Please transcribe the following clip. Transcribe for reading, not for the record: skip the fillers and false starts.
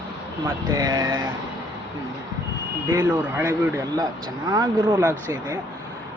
ಮತ್ತು ಬೇಲೂರು, ಹಳೆಬೀಡು ಎಲ್ಲ ಚೆನ್ನಾಗಿರೋ ಲಾಗ್ಸ್ ಇದೆ.